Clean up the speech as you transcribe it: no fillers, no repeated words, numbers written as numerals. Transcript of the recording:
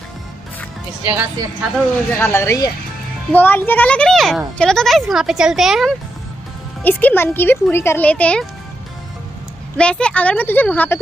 इस जगह से अच्छा तो वो जगह लग रही है। वो वाली जगह लग रही है। हाँ। चलो तो गाइस वहाँ पे चलते हैं हम, इसकी मन की भी पूरी कर लेते हैं। वैसे अगर मैं तुझे वहाँ पे।